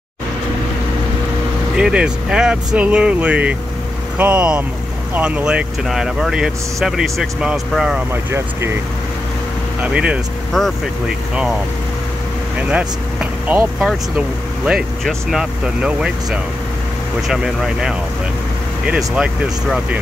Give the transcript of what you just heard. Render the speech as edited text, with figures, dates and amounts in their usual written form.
It is absolutely calm on the lake tonight. I've already hit 76 miles per hour on my jet ski. I mean, it is perfectly calm. And that's all parts of the lake, just not the no wake zone, which I'm in right now. But it is like this throughout the